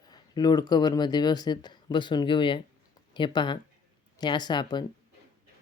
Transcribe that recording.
Load कवरमध्ये व्यवस्थित बसवून घेऊया. हे पहा, हे असं आपण.